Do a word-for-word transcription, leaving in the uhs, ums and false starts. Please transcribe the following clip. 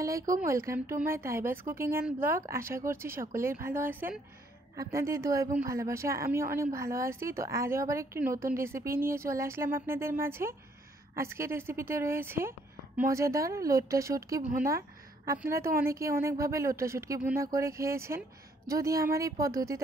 আলাইকুম, welcome to my Taiba's cooking and blog. আশা করছি সকলেই ভালো আছেন। আপনাদের দোয়া এবং ভালোবাসা আমি অনেক ভালো আছি। তো আজও আবার একটি নতুন রেসিপি নিয়ে চলে আসলাম আপনাদের মাঝে। আজকের রেসিপিতে রয়েছে মজাদার লোট্টা শুটকি ভুনা। আপনারা তো অনেকেই অনেকভাবে লোট্টা শুটকি ভুনা করে খেয়েছেন। যদি আমার এই পদ্ধতিতে